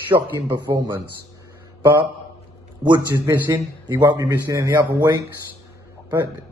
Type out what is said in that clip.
Shocking performance. But Woods is missing. He won't be missing any other weeks. But